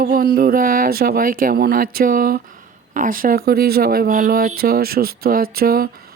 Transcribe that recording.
বন্ধুরা, সবাই কেমন আছো? আশা করি সবাই ভালো আছো, সুস্থ আছো।